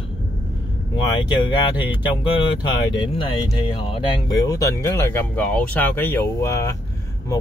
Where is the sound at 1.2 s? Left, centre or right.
Centre.